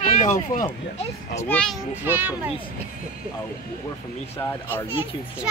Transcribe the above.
Where y'all from? Yeah. We're from Eastside. Our YouTube channel.